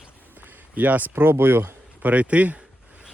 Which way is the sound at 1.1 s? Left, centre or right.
Right.